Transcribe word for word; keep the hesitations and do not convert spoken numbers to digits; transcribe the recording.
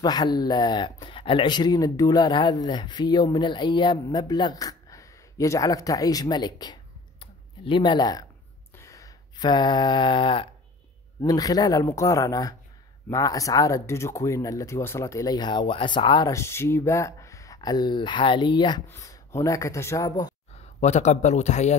العشرين الدولار هذا في يوم من الأيام مبلغ يجعلك تعيش ملك، لم لا؟ فمن خلال المقارنة مع أسعار الدوجكوين التي وصلت إليها وأسعار الشيبة الحالية هناك تشابه. وتقبلوا تحياتي.